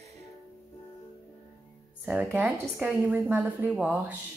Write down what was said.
So again, just going in with my lovely wash.